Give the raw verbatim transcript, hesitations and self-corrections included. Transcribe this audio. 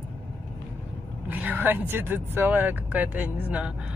Гляньте, тут целая какая-то, я не знаю,